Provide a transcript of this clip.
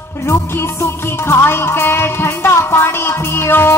रूखी सूखी खाई के ठंडा पानी पियो।